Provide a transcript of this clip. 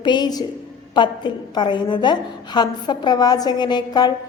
Page 10-ൽ പറയുന്നത് ഹംസപ്രവാചകനേക്കാൾ.